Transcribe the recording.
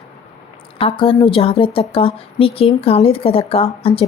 అక్క నువ్వు జాగ్రత్త అక్క, నీకేం కాలేదు కదక్క అని చెప్పి.